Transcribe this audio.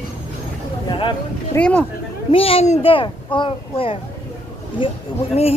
Remo, me and there or where? You, me.